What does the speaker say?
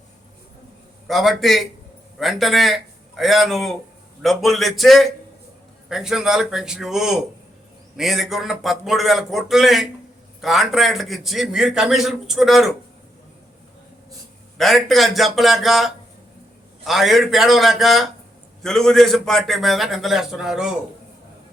కాబట్టి వెంటనే అయ్యా నువ్వు డబ్బులు తెచ్చి పెన్షన్దారులకు పెన్షన్ ఇవ్వు. నీ దగ్గర ఉన్న 13,000 కోట్లని కాంట్రాక్ట్లకు ఇచ్చి మీరు కమిషన్ పుచ్చుకున్నారు. డైరెక్ట్గా చెప్పలేక, ఆ ఏడు పేడవలేక తెలుగుదేశం పార్టీ మీద నిందలేస్తున్నారు.